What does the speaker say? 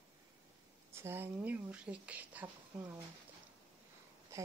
За, энэний үрийг та бүхэн аваад.